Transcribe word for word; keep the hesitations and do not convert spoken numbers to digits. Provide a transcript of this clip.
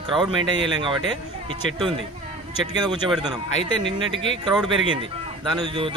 Crowd maintain చేయలేం కాబట్టి ఈ చెట్టు ఉంది, చెట్టు కింద కూర్చోబెడుతున్నాం. అయితే నిన్నటికి క్రౌడ్ పెరిగింది, దాన్ని.